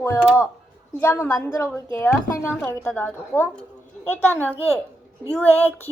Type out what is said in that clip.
고요. 이제 한번 만들어 볼게요. 설명서 여기다 놔두고 일단 여기 뮤의